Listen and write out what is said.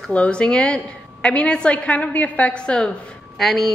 Closing it. I mean, it's like kind of the effects of any